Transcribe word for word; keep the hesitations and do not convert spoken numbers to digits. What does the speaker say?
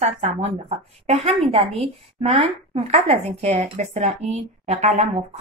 زمان می‌خواد. به همین دلیل من قبل از اینکه به اصطلاح این قلم رو.